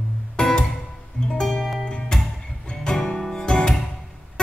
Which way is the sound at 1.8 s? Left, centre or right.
Left.